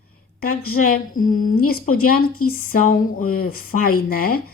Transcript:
Także niespodzianki są fajne.